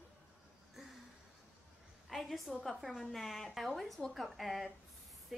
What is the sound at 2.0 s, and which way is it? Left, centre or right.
A woman's voice, centre.